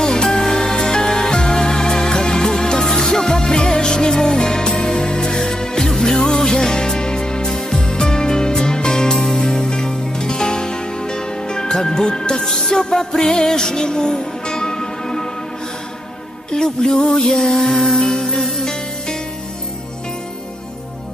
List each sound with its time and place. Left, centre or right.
0.0 s music: left
16.4 s music: left